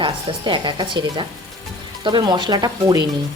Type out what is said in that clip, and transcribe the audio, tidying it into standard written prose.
আস্তে আস্তে একা একা ছেড়ে যাক, তবে মশলাটা পড়েনি।